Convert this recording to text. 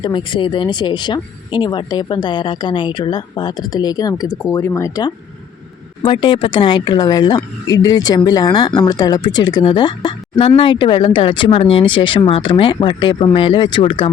Mix ചെയ്തതിന് ശേഷം ഇനി വട്ടയപ്പം തയ്യാറാക്കാനായിട്ടുള്ള പാത്രത്തിലേക്ക് നമുക്കിത് കോരി മാറ്റാം. വട്ടയപ്പത്തിനായിട്ടുള്ള വെള്ളം ഇഡ്ഡലി ചെമ്പിലാണ് നമ്മൾ തിളപ്പിച്ചെടുക്കുന്നത്. നന്നായിട്ട് വെള്ളം തിളച്ചു മറിഞ്ഞതിന് ശേഷം മാത്രമേ വട്ടയപ്പം മേലെ വെച്ച് കൊടുക്കാൻ.